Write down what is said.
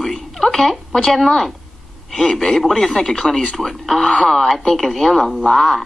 Okay, what'd you have in mind? Hey, babe, what do you think of Clint Eastwood? Oh, I think of him a lot.